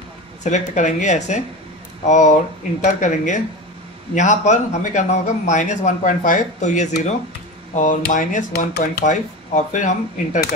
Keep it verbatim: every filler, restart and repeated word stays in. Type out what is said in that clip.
Select करेंगे ऐसे और इंटर करेंगे। यहाँ पर हमें करना होगा minus one point five, तो ये ज़ीरो और minus one point five और फिर हम इंटर करेंगे।